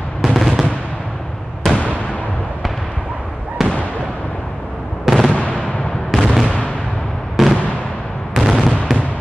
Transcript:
(no speech)